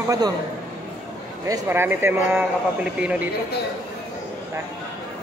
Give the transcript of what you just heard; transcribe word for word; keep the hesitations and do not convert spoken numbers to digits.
Pa doon. Guys, marami tayong mga kapwa Pilipino dito. Ha?